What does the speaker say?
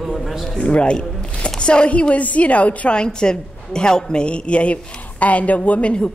Right. So he was, trying to help me. Yeah, and a woman who